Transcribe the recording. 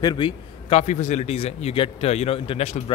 फिर भी काफ़ी फैसिलिटीज़ हैं। You get international.